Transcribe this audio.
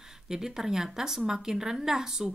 Jadi ternyata semakin rendah suhu